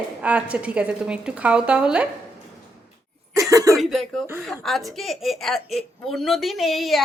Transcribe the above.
আচ্ছা ঠিক আছে, তুমি একটু খাও তাহলে। ওই দেখো আজকে অন্যদিন এই।